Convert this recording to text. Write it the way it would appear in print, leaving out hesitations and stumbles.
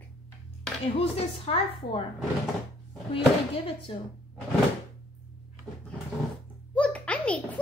And who's this heart for? Who are you going to give it to? Look, I made.